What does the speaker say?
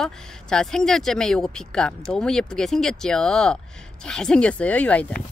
자, 생장점에 요거 빛감 너무 예쁘게 생겼죠. 잘 생겼어요, 이 아이들.